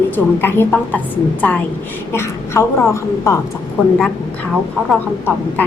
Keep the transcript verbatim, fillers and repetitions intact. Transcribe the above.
ในจุดของการที่ต้องตัดสินใจนะคะเขารอคำตอบจากคนรักของเขา เขารอคำตอบของการ